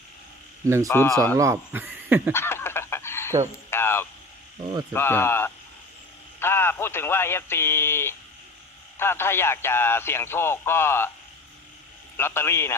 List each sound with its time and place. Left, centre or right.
0.6 s speech: centre
0.9 s a man's voice: centre
1.4 s speech: centre
2.3 s fowl: centre
3.7 s a sound: centre
4.9 s a man's voice: centre
12.1 s a man's voice: centre